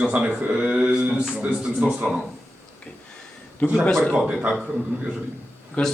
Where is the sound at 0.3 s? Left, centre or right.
Right.